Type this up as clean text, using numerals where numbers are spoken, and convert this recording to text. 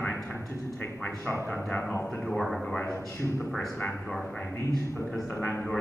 I'm tempted to take my shotgun down off the door and go out and shoot the first landlord I meet, because the landlord